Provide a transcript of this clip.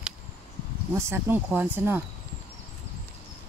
หัวสักลงขอนซะเนาะ